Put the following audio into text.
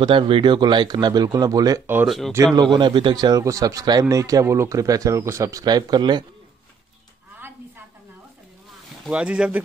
बताएं, वीडियो को लाइक करना बिल्कुल ना भूलें और जिन लोगों ने अभी तक चैनल को सब्सक्राइब नहीं किया वो लोग कृपया चैनल को सब्सक्राइब कर लें। बुआ जी जब।